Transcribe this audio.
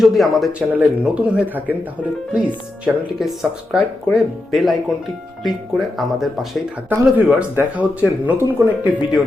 যদি আমাদের চ্যানেলে নতুন হয়ে থাকেন তাহলে প্লিজ চ্যানেলটিকে সাবস্ক্রাইব করে বেল আইকনটি ক্লিক করে আমাদের পাশেই থাকুন। তাহলে ভিউয়ার্স, দেখা হচ্ছে নতুন কোন একটি ভিডিও।